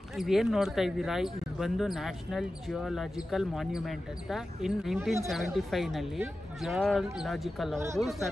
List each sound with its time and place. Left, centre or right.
0.1 s speech: centre